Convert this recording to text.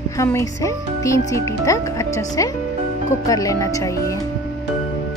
हमें इसे 3 सीटी तक अच्छे से कुक कर लेना चाहिए।